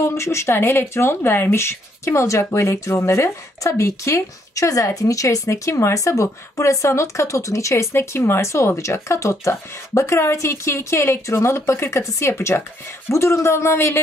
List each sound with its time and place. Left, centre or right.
0.0 s a man's voice: left